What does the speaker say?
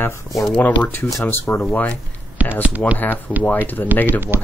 Or 1 over 2 times square root of y as 1/2 y to the negative 1.